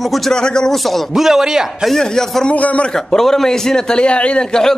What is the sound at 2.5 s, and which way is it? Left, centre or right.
Speech, left.